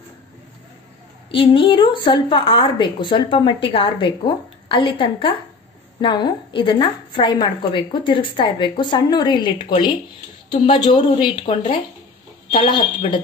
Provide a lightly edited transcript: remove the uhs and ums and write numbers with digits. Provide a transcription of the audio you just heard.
ಈ ನೀರು ಸ್ವಲ್ಪ ಆರಬೇಕು, ಸ್ವಲ್ಪ ಮಟ್ಟಿಗೆ ಆರಬೇಕು. ಅಲ್ಲಿ ತನಕ ನಾವು ಇದನ್ನು ಫ್ರೈ ಮಾಡ್ಕೋಬೇಕು, ತಿರುಗಿಸ್ತಾ ಇರಬೇಕು. ಸಣ್ಣ ಉರಿಯಲ್ಲಿ ಇಟ್ಕೊಳ್ಳಿ, ತುಂಬ ಜೋರು ಉರಿ ಇಟ್ಕೊಂಡ್ರೆ ತಳ ಹತ್ಬಿಡುತ್ತೆ.